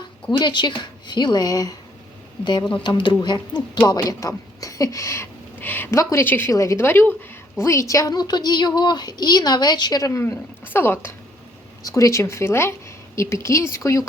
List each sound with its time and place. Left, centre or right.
0.3 s a woman's voice: left
2.4 s a woman's voice: left
2.8 s speech: left
5.9 s speech: left
6.2 s a woman's voice: left
6.5 s speech: left
6.8 s a woman's voice: left
7.6 s a woman's voice: left
10.1 s a woman's voice: left
11.8 s speech: left